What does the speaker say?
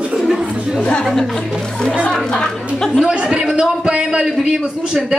Ночь с бревном, поэма любви. Мы слушаем, да?